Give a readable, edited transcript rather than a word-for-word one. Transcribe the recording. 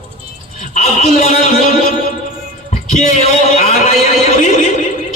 Abdul বানান ভুল, KORIM করিম।